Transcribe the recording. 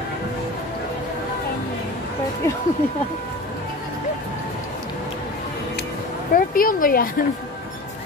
Perfume yan. Perfume ba yan?